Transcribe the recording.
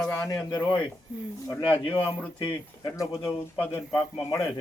હવે આની અંદર હોય એટલે આ જીવામૃતથી એટલો બધો ઉત્પાદન પાકમાં મળે છે.